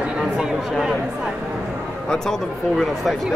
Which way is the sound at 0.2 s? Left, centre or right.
Centre.